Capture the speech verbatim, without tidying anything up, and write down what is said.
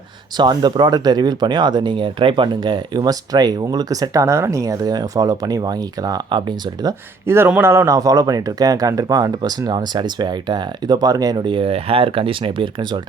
So அந்த ப்ராடக்ட்டை reveal பண்ணி அதை நீங்கள் ட்ரை பண்ணுங்கள், you must try, உங்களுக்கு செட் ஆனதுனா நீங்கள் அதை ஃபாலோ பண்ணி வாங்கிக்கலாம் அப்படின்னு சொல்லிட்டு தான் இதை ரொம்ப நாளாக நான் ஃபாலோ பண்ணிகிட்ருக்கேன். கண்டிப்பாக ஹண்ட்ரட் பர்சன்ட் நானும் சாட்டிஸ்ஃபை ஆகிட்டேன். இதை பாருங்கள் என்னுடைய ஹேர் கண்டிஷன் எப்படி இருக்குன்னு சொல்லிட்டு.